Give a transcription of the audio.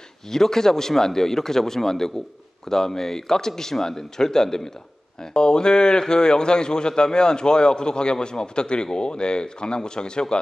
이렇게 잡으시면 안 돼요. 이렇게 잡으시면 안 되고, 그 다음에 깍지 끼시면 안 돼요. 절대 안 됩니다. 네. 오늘 그 영상이 좋으셨다면 좋아요와 구독하기 한 번씩만 부탁드리고, 네, 강남구청의 체육관.